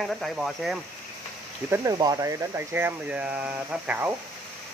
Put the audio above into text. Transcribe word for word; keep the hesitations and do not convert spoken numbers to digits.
Đến trại bò xem, chị tính đưa bò tại đến trại xem thì tham khảo.